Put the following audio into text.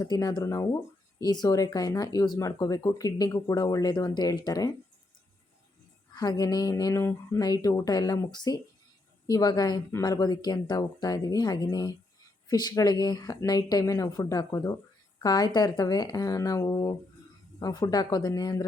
ಸತಿನಾದರೂ ನಾವು ಈ ಸೋರೆಕಾಯಿನ ಯೂಸ್ ಮಾಡ್ಕೋಬೇಕು. ಕಿಡ್ನಿಗೂ ಕೂಡ ಒಳ್ಳೆಯದು ಅಂತ ಹೇಳ್ತಾರೆ. ಹಾಗೆಯೇ ಇನ್ನೇನು ನೈಟು ಊಟ ಎಲ್ಲ ಮುಗಿಸಿ ಇವಾಗ ಮಲಗೋದಕ್ಕೆ ಅಂತ ಹೋಗ್ತಾ ಇದ್ದೀವಿ. ಹಾಗೆಯೇ ಫಿಶ್ಗಳಿಗೆ ನೈಟ್ ಟೈಮೇ ನಾವು ಫುಡ್ ಹಾಕೋದು. ಕಾಯ್ತಾ ಇರ್ತವೆ ನಾವು ಫುಡ್ ಹಾಕೋದನ್ನೇ. ಅಂದರೆ.